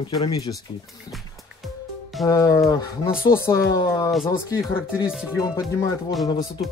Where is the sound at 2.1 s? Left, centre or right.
Centre.